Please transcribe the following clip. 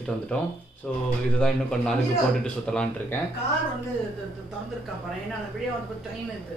வந்துட்டோம். ஸோ இதுதான் இன்னும் கொஞ்ச நாளுக்கு போட்டுட்டு சுற்றலான்ட்டு இருக்கேன். கார் வந்து திறந்துருக்கா பாரு, ஏன்னா அந்த வெளியே வந்து டைம் இது.